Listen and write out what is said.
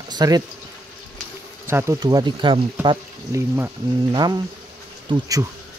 Serit 1 2 3 4 5 6 7.